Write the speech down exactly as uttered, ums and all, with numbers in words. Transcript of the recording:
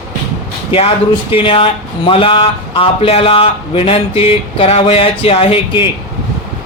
त्या दृष्टीने मला आपल्याला विनंती करावयाची आहे की.